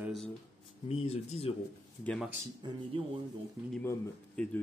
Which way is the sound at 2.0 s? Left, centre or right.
Centre.